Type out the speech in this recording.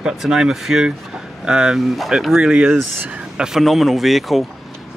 But to name a few, it really is a phenomenal vehicle.